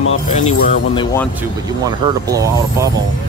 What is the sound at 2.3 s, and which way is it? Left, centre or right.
Speech, centre.